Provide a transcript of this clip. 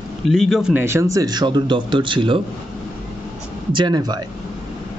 League of নেশনসের সদর দফতর ছিল জেনেভায়।